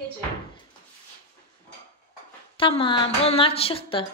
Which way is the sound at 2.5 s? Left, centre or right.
Left.